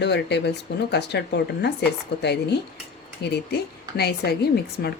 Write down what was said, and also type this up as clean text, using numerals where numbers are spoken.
2.5 table spoon custard ಪೌಡ್ರನ್ನ ಸೇರಿಸ್ಕೊತಾ ಇದ್ದೀನಿ. ಈ ರೀತಿ ನೈಸಾಗಿ ಮಿಕ್ಸ್.